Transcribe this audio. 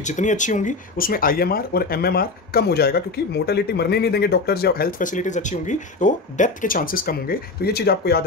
जितनी अच्छी होंगी उसमें IMR और MMR कम हो जाएगा, क्योंकि मोर्टेलिटी मरने नहीं देंगे डॉक्टर्स, या हेल्थ फैसिलिटीज अच्छी होंगी तो डेथ के चांसेस कम होंगे। तो ये चीज़ आपको याद।